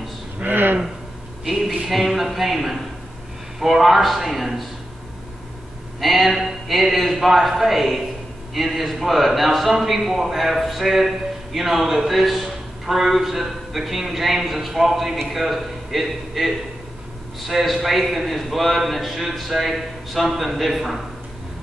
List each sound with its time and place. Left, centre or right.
0.4 s a sound: right
1.5 s a man's voice: centre
5.9 s a man's voice: centre